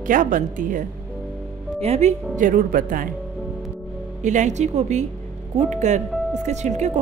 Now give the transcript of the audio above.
क्या बनती है, यह भी ज़रूर बताएं। इलायची को भी कूट कर उसके छिलके को।